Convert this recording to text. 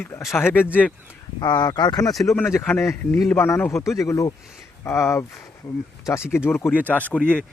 সাহেবের যে কারখানা ছিল, মানে যেখানে নীল বানানো হতো, যেগুলো চাষিকে জোর করিয়ে চাষ করিয়ে।